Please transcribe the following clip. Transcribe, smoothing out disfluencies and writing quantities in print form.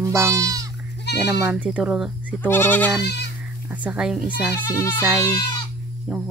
Bang. Yan naman si Toro yan. At saka yung isa si Isay. Yung